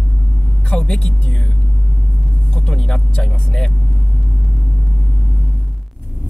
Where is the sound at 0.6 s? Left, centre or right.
Centre.